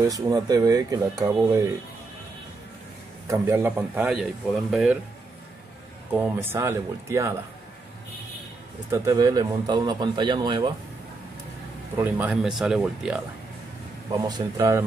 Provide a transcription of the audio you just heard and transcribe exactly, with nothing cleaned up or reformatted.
Es una T V que le acabo de cambiar la pantalla y pueden ver cómo me sale volteada. Esta T V le he montado una pantalla nueva, pero la imagen me sale volteada. Vamos a entrar.